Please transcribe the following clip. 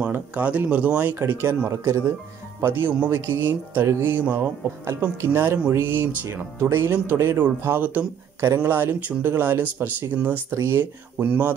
കാതിൽ മൃദുവായി കടിക്കാൻ മറക്കരുത്. പതിയെ ഉമ്മ വയ്ക്കുകയും തഴുകുകയുമാവാം. അല്പം കിന്നാരം മൊഴിയുകയും ചെയ്യണം. തുടയിലും തുടയുടെ ഉൾഭാഗത്തും കരങ്ങളാലും ചുണ്ടുകളാലും സ്പർശിക്കുന്നത് സ്ത്രീയെ ഉന്മാദ.